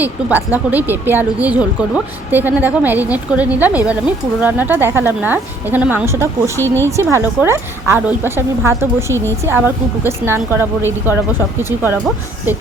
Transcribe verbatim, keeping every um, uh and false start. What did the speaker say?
একটু পাতলা করেই পেঁপে আলু দিয়ে ঝোল করব। তো এখানে দেখো ম্যারিনেট করে নিলাম। এবার আমি পুরো রান্নাটা দেখালাম না, এখানে মাংসটা কষিয়ে নিয়েছি ভালো করে। আর ওই পাশে আমি ভাতও বসিয়ে নিয়েছি। আবার কুটুকে স্নান করাবো, রেডি করাবো, সব কিছুই করাবো। তো।